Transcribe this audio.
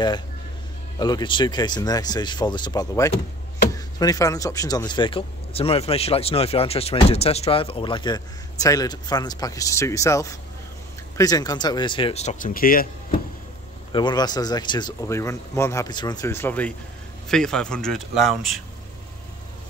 A luggage suitcase in there, so you just fold this up out of the way. There's many finance options on this vehicle. There's more information you'd like to know if you're interested in arranging a test drive or would like a tailored finance package to suit yourself, please get in contact with us here at Stockton Kia, where one of our sales executives will be more than happy to run through this lovely Fiat 500 Lounge.